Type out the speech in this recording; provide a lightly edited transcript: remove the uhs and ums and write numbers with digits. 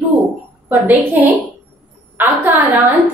2 पर देखें, आकारांत।